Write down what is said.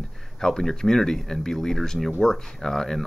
helping your community and be leaders in your work and